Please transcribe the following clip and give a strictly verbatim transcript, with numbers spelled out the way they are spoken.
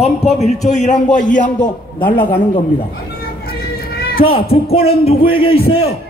헌법 일 조 일 항과 이 항도 날아가는 겁니다. 자, 주권은 누구에게 있어요?